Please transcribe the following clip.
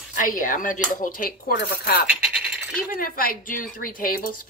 Yeah, I'm going to do the whole quarter of a cup. Even if I do 3 tablespoons.